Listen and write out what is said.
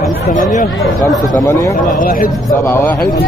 58 58 71 71.